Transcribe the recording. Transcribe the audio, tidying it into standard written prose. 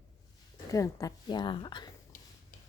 เครื่องตัดหญ้า